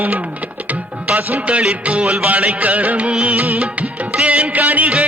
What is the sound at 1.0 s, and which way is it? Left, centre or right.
Music, right.